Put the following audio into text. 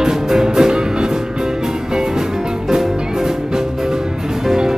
(no speech)